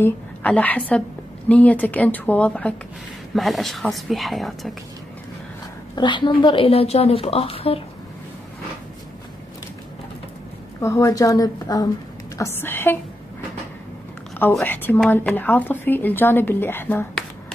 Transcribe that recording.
على حسب نيتك أنت ووضعك مع الأشخاص في حياتك. راح ننظر إلى جانب آخر وهو جانب الصحي أو احتمال العاطفي، الجانب اللي إحنا.